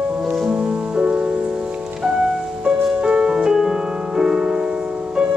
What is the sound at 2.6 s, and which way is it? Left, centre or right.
Music, right.